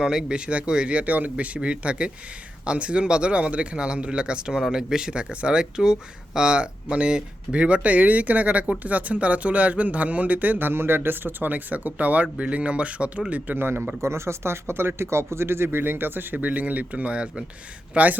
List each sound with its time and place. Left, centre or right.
0.0 s speech: centre
5.3 s speech: right
5.5 s speech: centre; by 10.7 s right
10.7 s speech: right
13.6 s speech: right
14.4 s speech: right
17.9 s speech: right